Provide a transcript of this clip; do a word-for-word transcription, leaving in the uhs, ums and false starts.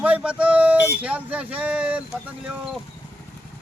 ભાઈ પતંગ સેલ છે, સેલ, પતંગ લ્યો.